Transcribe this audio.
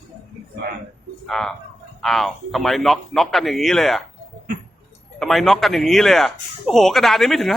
อ้าวทำไมน็อกกันอย่างนี้เลยอ่ะ ทำไมน็อกกันอย่างนี้เลยอ่ะ โอ้โห กระดานนี้ไม่ถึง